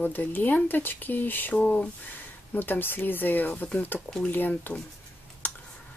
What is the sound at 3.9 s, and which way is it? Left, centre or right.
Speech, centre.